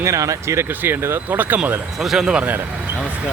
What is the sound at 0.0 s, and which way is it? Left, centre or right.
Speech, right.